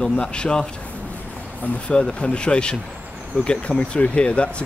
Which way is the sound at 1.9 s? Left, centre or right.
Centre.